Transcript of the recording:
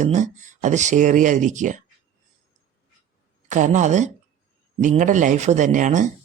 അത് ഷെയർ ചെയ്യാതിരിക്കുക. കാരണം അത് നിങ്ങളുടെ ലൈഫ് തന്നെയാണ്.